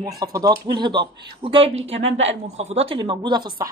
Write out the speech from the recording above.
المنخفضات والهضاب، وجايب لي كمان بقى المنخفضات اللي موجودة في الصحراء.